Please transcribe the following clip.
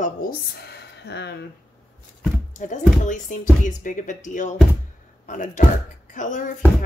Bubbles. It doesn't really seem to be as big of a deal on a dark color if you